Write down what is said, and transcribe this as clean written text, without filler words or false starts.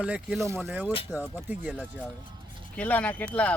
મળે, કિલો મળે, એવું જ પતી ગયેલા છે હવે. કિલ્લાના કેટલા?